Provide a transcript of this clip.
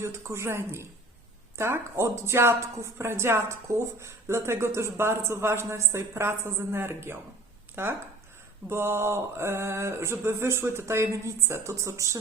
Od korzeni, tak? Od dziadków, pradziadków, dlatego też bardzo ważna jest tutaj praca z energią, tak? Bo żeby wyszły te tajemnice, to co